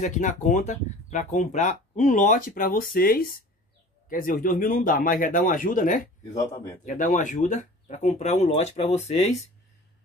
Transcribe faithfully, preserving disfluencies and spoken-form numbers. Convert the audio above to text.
Aqui na conta para comprar um lote para vocês. Quer dizer, os dois mil não dá, mas já dá uma ajuda, né? Exatamente. Já dá uma ajuda para comprar um lote para vocês.